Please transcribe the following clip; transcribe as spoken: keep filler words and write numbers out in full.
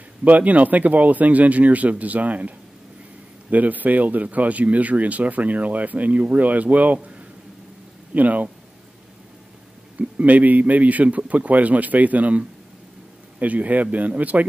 But, you know, think of all the things engineers have designed that have failed, that have caused you misery and suffering in your life, and you'll realize, well, you know, maybe maybe you shouldn't put, put quite as much faith in them as you have been. I mean, it's like